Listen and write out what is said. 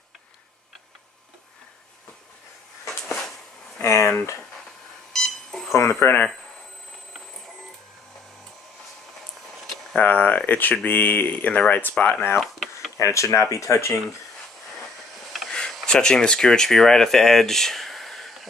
And home the printer. It should be in the right spot now, and it should not be touching the screw. It should be right at the edge.